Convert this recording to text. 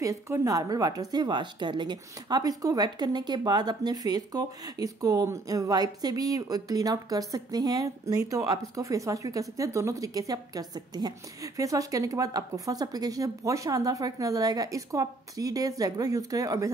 Face को normal water से wash कर लेंगे। आप इसको वेट करने के बाद अपने फेस को इसको वाइप से भी क्लीन आउट कर सकते हैं, नहीं तो आप इसको फेस वॉश भी कर सकते हैं। दोनों तरीके से आप कर सकते हैं। फेस वॉश करने के बाद आपको फर्स्ट एप्लीकेशन में बहुत शानदार फर्क नजर आएगा। इसको आप 3 days regular use करें और मेरे।